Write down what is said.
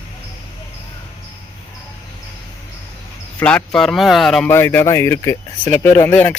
Platform ரொம்ப இதாக தான் இருக்குது. சில பேர் வந்து எனக்கு